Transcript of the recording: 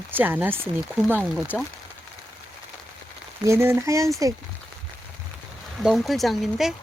죽지 않았으니 고마운 거죠. 얘는 하얀색 넝쿨장미인데